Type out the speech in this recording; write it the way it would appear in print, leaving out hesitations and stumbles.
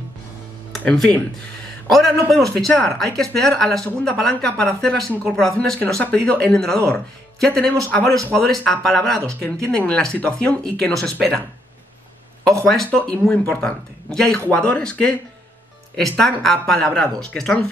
En fin. Ahora no podemos fichar, hay que esperar a la segunda palanca para hacer las incorporaciones que nos ha pedido el entrenador. Ya tenemos a varios jugadores apalabrados que entienden la situación y que nos esperan. Ojo a esto y muy importante. Ya hay jugadores que están apalabrados, que están